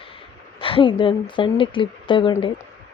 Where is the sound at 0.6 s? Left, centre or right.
Left.